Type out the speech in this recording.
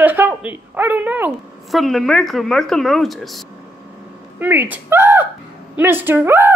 Help me, I don't know. From the maker, Micah Moses. Meet Mr.